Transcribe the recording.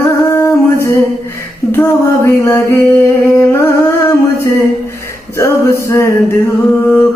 मुझे दवा भी लगे ना मुझे जब से दिल।